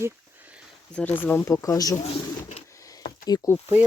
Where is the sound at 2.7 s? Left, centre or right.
Left.